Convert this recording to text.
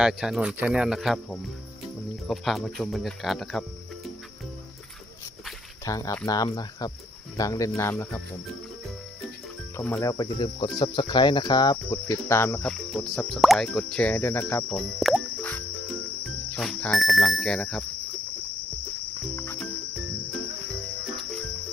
ชานนท์ Channel นะครับผมวันนี้ก็พามาชมบรรยากาศนะครับ ทางอาบน้ำนะครับล้างเล่นน้ำนะครับผม เข้ามาแล้วก็อย่าลืมกด Subscribe นะครับ กดติดตามนะครับ กด Subscribe กดแชร์ด้วยนะครับผม ช่องทางกำลังแกนะครับ